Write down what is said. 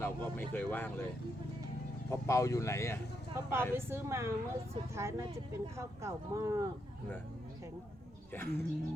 เราก็ไม่เคยว่างเลย พ่อเปาอยู่ไหนอ่ะ พ่อเปาไปซื้อมาเมื่อสุดท้ายน่าจะเป็นข้าวเก่ามาก เหรอ แข็ง อืม